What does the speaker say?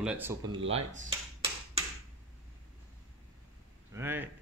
Let's open the lights. Alright.